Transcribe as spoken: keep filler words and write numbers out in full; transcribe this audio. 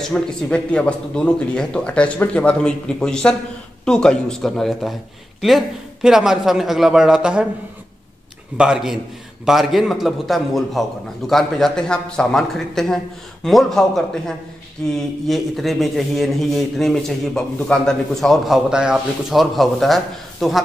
Attachment किसी व्यक्ति या वस्तु दोनों के लिए है, तो अटैचमेंट के बाद हमें प्रीपोजिशन टू का यूज करना रहता है। क्लियर। फिर हमारे सामने अगला वर्ड आता है बार्गेन। बार्गेन मतलब होता है मोल भाव करना। दुकान पे जाते हैं आप, सामान खरीदते हैं, मोल भाव करते हैं कि ये इतने में चाहिए, नहीं ये इतने में चाहिए, दुकानदार ने कुछ और भाव बताया, आपने कुछ और भाव बताया, तो वहाँ।